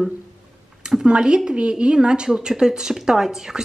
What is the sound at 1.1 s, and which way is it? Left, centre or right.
A woman's voice, right.